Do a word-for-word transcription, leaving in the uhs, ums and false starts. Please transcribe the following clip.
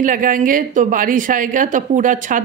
लगाएंगे तो बारिश आएगा तो पूरा छत।